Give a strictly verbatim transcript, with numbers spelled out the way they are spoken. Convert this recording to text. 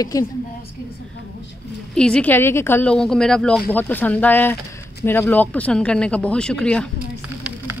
लेकिन इजी कह रही है कि कल लोगों को मेरा व्लॉग बहुत पसंद आया है। मेरा व्लॉग पसंद करने का बहुत शुक्रिया।